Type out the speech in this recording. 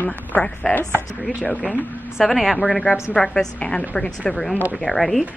Breakfast. Are you joking? 7 a.m. We're gonna grab some breakfast and bring it to the room while we get ready.